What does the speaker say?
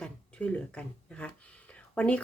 กันช่วยเหลือกันนะคะ วันนี้